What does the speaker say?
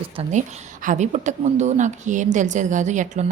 అనిపిస్తుంది. హవి పుట్టక ముందు నాకు ఏం తెలిసేది కాదు. ఎట్లున్నా.